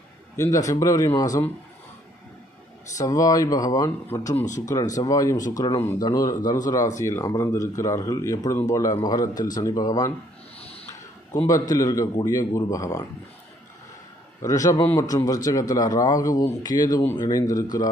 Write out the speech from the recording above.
இந்த பிப்ரவரி மாதம் செவ்வாய் பகவான் மற்றும் சுக்கிரன், செவ்வாயும் சுக்கிரனும் தனுசு ராசியில் அமர்ந்திருக்கிறார்கள். எப்பொழுதும் போல மகரத்தில் சனி பகவான், கும்பத்தில் இருக்கக்கூடிய குரு பகவான், ரிஷபம் மற்றும் விருச்சகத்தில் ராகுவும் கேதுவும் இணைந்திருக்கிறார்.